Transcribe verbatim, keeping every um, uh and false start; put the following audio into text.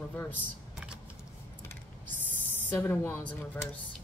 Reverse. Seven of Wands in reverse.